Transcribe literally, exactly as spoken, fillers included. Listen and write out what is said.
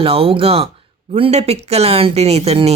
లావుగా గుండె పిక్కలాంటి ఇతన్ని.